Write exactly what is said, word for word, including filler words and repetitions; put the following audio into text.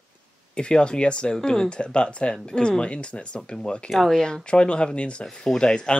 If you asked me yesterday, it would have been a t- about ten because my internet's not been working. Oh, yeah. Try not having the internet for four days and.